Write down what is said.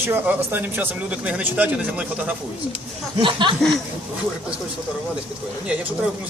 Що останнім часом люди книги не читають, вони зі мною фотографуються. Говорю, хтось хоче сфотографуватись, підходить. Ні, якщо треба комусь.